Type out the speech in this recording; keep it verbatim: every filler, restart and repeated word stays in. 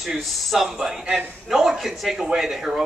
To somebody. And no one can take away the heroic.